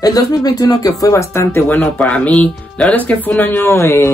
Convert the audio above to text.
El 2021 que fue bastante bueno para mí. La verdad es que fue un año